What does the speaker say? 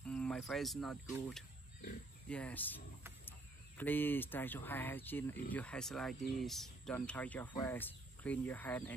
My face not good. Yes. Please try to hygiene if you have like this. Don't touch your face. Clean your hand.